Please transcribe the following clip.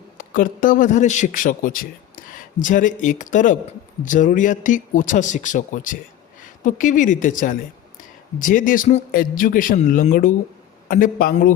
કરતાં વધારે શિક્ષકો છે, જ્યારે એક તરફ જરૂરિયાતથી ઓછા શિક્ષકો છે, તો કેવી રીતે ચાલે? જે દેશનું એજ્યુકેશન લંગડું અને પાંગળું.